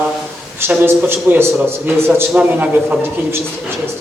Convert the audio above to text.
Przemysł potrzebuje surowców. Nie zatrzymamy nagle fabryki, nie.